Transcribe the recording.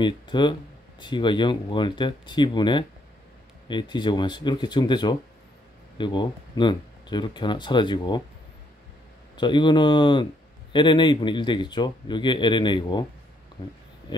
Limit t가 0 구간일 때 t분의 at 제곱 마이너스 이렇게 지금 되죠. 그리고 는 자, 이렇게 하나 사라지고, 자, 이거는 lna 분의 1 되겠죠. 요게 lna고.